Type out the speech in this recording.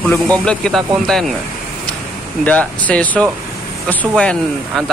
Belum komplit kita konten. Ndak sesuk kesuwen.